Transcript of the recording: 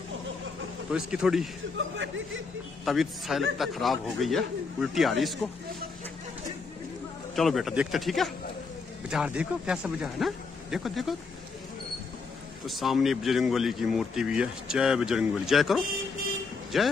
तो इसकी थोड़ी तबीयत शायद लगता है खराब हो गई है, उल्टी आ रही है इसको। चलो बेटा देखते, ठीक है, बाजार देखो कैसा बाजार है ना, देखो देखो। तो सामने बजरंगबली की मूर्ति भी है। जय बजरंगबली, जय करो जय।